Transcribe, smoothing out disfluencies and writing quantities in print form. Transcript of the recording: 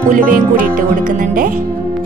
ഉലുവയും കൂടി ഇട്ട് കൊടുക്കുന്നുണ്ട്.